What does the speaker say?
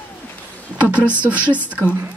Po prostu wszystko.